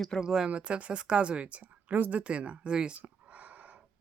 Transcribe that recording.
Проблеми, це все сказується. Плюс дитина, звісно.